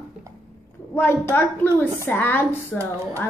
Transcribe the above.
Like, dark blue is sad, so I